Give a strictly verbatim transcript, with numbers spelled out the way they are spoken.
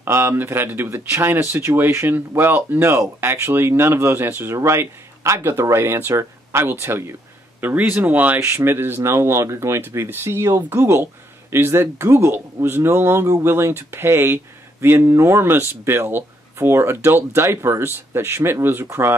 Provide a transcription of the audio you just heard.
Um, if it had to do with the China situation. Well, no, actually, none of those answers are right. I've got the right answer. I will tell you. The reason why Schmidt is no longer going to be the C E O of Google is that Google was no longer willing to pay the enormous bill for adult diapers that Schmidt was